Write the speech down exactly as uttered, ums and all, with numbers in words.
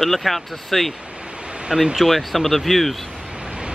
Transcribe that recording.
Look out to sea and enjoy some of the views.